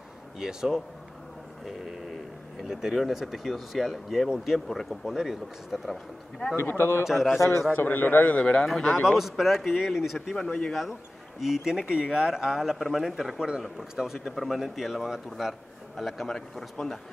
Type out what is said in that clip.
Y eso, el deterioro en ese tejido social lleva un tiempo recomponer y es lo que se está trabajando. Diputado, muchas gracias. ¿Sabes sobre el horario de verano? ¿Ya llegó? Vamos a esperar a que llegue la iniciativa, no ha llegado y tiene que llegar a la permanente, recuérdenlo, porque estamos ahorita en permanente y ya la van a turnar a la Cámara que corresponda.